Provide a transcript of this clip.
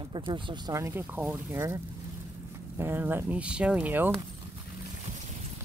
Temperatures are starting to get cold here. And let me show you.